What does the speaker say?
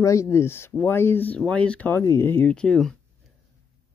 Write this? Why is Kaguya here too?